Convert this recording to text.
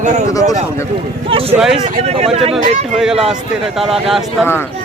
দেখতে থাকো, সঙ্গে থাকো। গাইস, আমার জন্য লেট হয়ে গেল আসতে, তার আগে আসতাম। হ্যাঁ।